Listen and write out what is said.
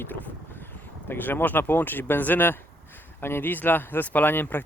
Litrów. Także można połączyć benzynę, a nie diesla ze spalaniem.